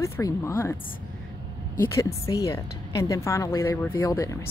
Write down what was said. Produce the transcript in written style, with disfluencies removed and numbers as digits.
3 months, you couldn't see it. And then finally they revealed it, and it was